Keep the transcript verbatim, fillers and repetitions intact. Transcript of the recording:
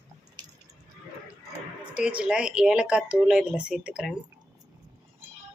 ஸ்டேஜில் ஏலக்காய் தூளை இதில் சேர்த்துக்கிறேன்.